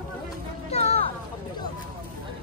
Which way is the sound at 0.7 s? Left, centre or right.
Centre.